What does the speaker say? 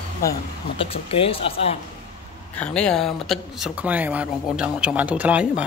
បាទមកទឹកស្រុកគេស្អាតស្អាតខាងនេះមកទឹកស្រុកខ្មែរបាទបងប្អូនចង់បានធូរថ្លៃបាទ។